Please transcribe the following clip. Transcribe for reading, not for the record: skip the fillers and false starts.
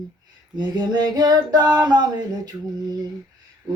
মেঘে মেঘে ডানা মেলে চুম।